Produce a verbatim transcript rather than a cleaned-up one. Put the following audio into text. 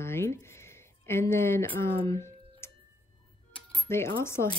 And then um, they also